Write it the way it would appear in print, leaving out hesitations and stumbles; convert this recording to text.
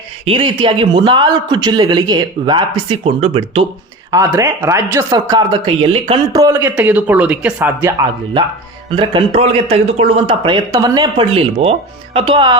ಈ ರೀತಿಯಾಗಿ 3-4 ಜಿಲ್ಲೆಗಳಿಗೆ ವ್ಯಾಪಿಸಿಕೊಂಡು ಬಿಡ್ತು. ಆದರೆ ರಾಜ್ಯ ಸರ್ಕಾರದ ಕೈಯಲ್ಲಿ ಕಂಟ್ರೋಲ್ಗೆ ತೆಗೆದುಕೊಳ್ಳೋದಕ್ಕೆ ಸಾಧ್ಯ ಆಗಲಿಲ್ಲ. ಅಂದರೆ ಕಂಟ್ರೋಲ್ಗೆ ತೆಗೆದುಕೊಳ್ಳುವಂಥ ಪ್ರಯತ್ನವನ್ನೇ ಪಡಲಿಲ್ವೋ ಅಥವಾ